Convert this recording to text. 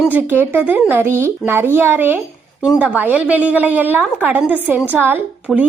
என்று கேட்டது நரி. நரியாரே, இந்த வயல்வெளிகளையெல்லாம் கடந்து சென்றால் புலி